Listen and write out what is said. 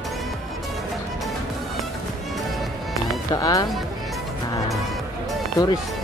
Ito ang tourist.